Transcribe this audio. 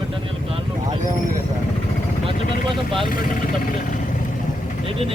పెట్టడానికి గల కారణం ఒకటే. మంచి పని కోసం బాధపెట్టడంలో తప్పులేదు. ఏంటి?